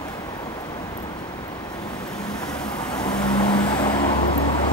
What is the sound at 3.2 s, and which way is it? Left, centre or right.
Vehicle, centre.